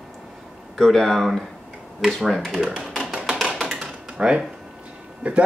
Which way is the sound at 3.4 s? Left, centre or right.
Centre.